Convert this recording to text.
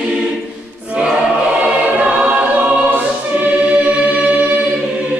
Z wielkiej radości.